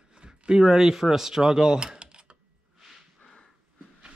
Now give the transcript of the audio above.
Be ready for a struggle.